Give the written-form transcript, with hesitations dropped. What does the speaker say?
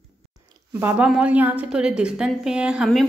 बाबा mall यहाँ से थोड़े डिस्टेंस पे है। हमें।